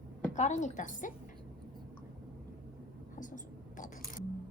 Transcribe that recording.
까르니타스? 한 소스.